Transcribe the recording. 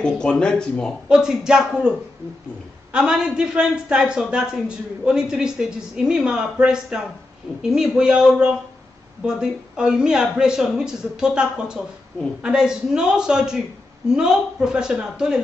Kò connect mọ́. Ó ti já kúrò. A máa ní different types of that injury. Ó ní three stages. Ìmíì máa wà press down, ìmíì bóyá ó rọ́, but the or ìmíì abrasion, which is the total cut off. And there is no surgery, no professional tó lè.